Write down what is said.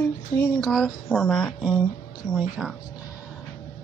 We got a floor mat in somebody's house.